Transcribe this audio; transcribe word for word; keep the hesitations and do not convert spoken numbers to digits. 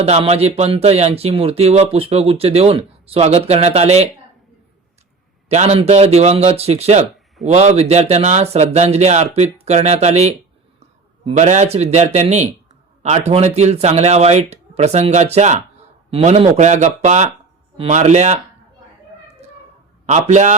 दामाजी पंत यांची मूर्ती व पुष्पगुच्छ देऊन स्वागत करण्यात आले. त्यानंतर दिवंगत शिक्षक व विद्यार्थ्यांना श्रद्धांजली अर्पित करण्यात आली. बऱ्याच विद्यार्थ्यांनी आठवणीतील चांगल्या वाईट प्रसंगाच्या मनमोकळ्या गप्पा मारल्या. आपल्या.